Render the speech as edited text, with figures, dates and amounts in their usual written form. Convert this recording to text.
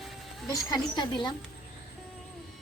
বেশ খানিকটা দিলাম।